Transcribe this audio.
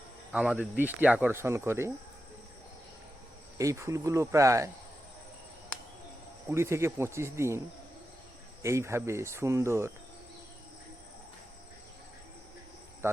আমাদের দৃষ্টি আকর্ষণ করে। এই ফুলগুলো প্রায় 20 থেকে 25 দিন এইভাবে সুন্দর।